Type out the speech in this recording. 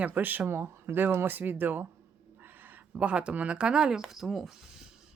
Пишемо, дивимось відео. Багато в мене каналів, тому.